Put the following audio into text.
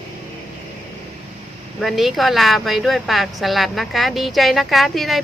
วันนี้ก็ลาไปด้วยปากสลัดนะคะ ดีใจนะคะที่ได้